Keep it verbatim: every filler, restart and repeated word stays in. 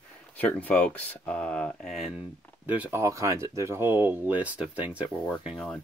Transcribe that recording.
certain folks, uh, and there's all kinds of, there's a whole list of things that we're working on.